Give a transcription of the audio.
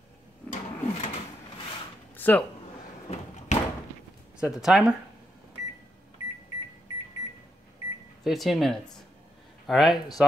So, set the timer. 15 minutes. All right, so